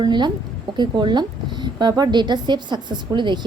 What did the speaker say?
নিলাম, ওকে করলাম। করার পর data save successfully দেখিয়ে।